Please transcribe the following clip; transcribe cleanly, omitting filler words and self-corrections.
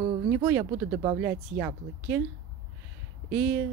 В него я буду добавлять яблоки и